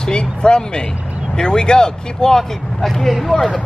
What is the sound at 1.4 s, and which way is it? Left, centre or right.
Speech, left.